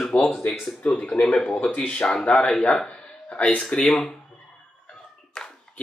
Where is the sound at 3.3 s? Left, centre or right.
Left.